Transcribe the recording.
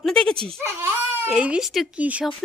দেখেছিস? এই বিষ্টু কি স্বপ্ন?